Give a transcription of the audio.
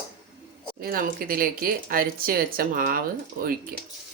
ഇനി നമുക്കിതിലേക്ക് അരിച്ച് വെച്ച മാവ് ഒഴിക്കാം.